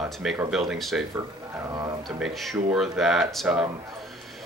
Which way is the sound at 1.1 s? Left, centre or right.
Centre.